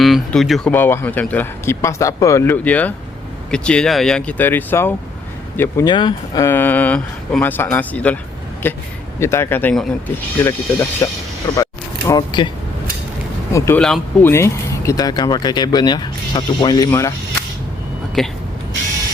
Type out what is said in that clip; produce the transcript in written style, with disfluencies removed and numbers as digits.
7 ke bawah macam tu lah. Kipas tak apa, load dia kecil je. Yang kita risau dia punya pemasak nasi tu lah. Okey, kita akan tengok nanti bila kita dah siap perbaiki. Okey, untuk lampu ni kita akan pakai kabel ni lah, 1.5 lah. Okey.